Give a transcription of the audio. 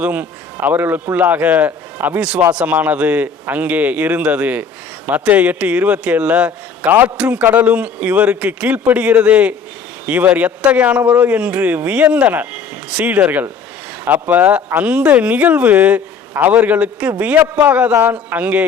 அவர்களுக்குள்ளாக அவிசுவாசமானது அங்கே இருந்தது. மத்தேயு 8:27 காற்றும் கடலும் இவருக்கு கீழ்ப்படுகிறதே, இவர் எத்தகையானவரோ என்று வியந்தனர் சீடர்கள். அப்ப அந்த நிகழ்வு அவர்களுக்கு வியப்பாக தான் அங்கே.